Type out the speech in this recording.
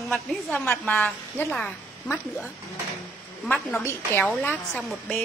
Mặt đi ra mặt mà nhất là mắt nữa. Mắt nó bị kéo lác sang một bên.